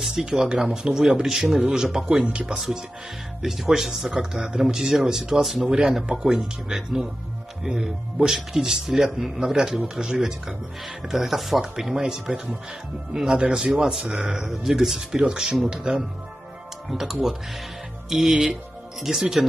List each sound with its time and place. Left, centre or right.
0.0 s speech: centre
11.6 s speech: centre